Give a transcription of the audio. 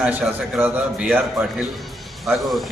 ಶಾಸಕರಾದ BR Patil ಹಾಗೂ.